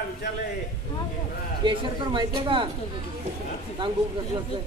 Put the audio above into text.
केशर तर माहिती आहे का? सांग बघू कसलं असतंय.